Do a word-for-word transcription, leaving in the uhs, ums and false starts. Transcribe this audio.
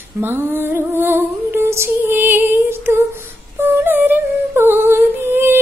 മാറോടു ചേർത്തു പുണരും പോലെ.